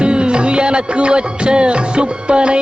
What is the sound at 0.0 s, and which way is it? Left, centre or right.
Music, right.